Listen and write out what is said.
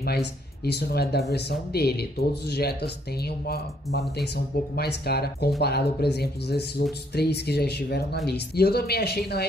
Mas isso não é da versão dele. Todos os Jettas têm uma manutenção um pouco mais cara comparado, por exemplo, a esses outros três que já estiveram na lista. E eu também achei na